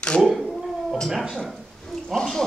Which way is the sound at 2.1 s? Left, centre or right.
Centre.